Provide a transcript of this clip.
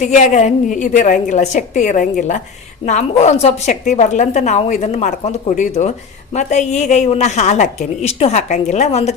ಕುತ್ತಿಗ್ಯಾಗ ಇದಿರಂಗಿಲ್ಲ, ಶಕ್ತಿ ಇರಂಗಿಲ್ಲ. ನಮಗೂ ಒಂದು ಸ್ವಲ್ಪ ಶಕ್ತಿ ಬರಲಂತ ನಾವು ಇದನ್ನು ಮಾಡ್ಕೊಂಡು ಕುಡಿಯೋದು. ಮತ್ತು ಈಗ ಇವನ್ನ ಹಾಲು ಹಾಕೇನಿ, ಇಷ್ಟು ಹಾಕಂಗಿಲ್ಲ. ಒಂದು.